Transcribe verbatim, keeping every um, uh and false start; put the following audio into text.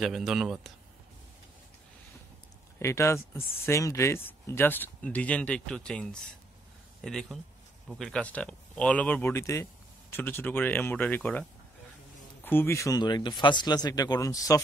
যাবেন। ধন্যবাদ। এটা same dress, just ডিজাইনটা একটু চেঞ্জ। এই দেখুন বুকের কাজটা, অল ওভার বডিতে ছোট ছোট করে এমব্রয়ডারি করা, খুবই সুন্দর, একদম ফার্স্ট ক্লাস একটা কটন, সফট।